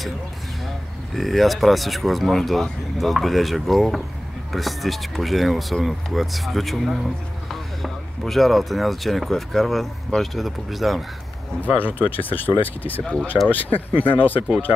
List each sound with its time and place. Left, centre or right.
1.1 s speech: centre
8.2 s speech: centre
11.6 s speech: left
13.0 s speech: left
13.5 s speech: left